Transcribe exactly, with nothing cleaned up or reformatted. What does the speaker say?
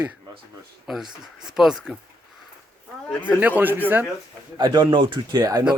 Spas dikim. Sen niye konuşmuyorsun? I don't know Türkçe. I know.